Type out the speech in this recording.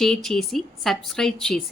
Share చేసి, subscribe చేసి.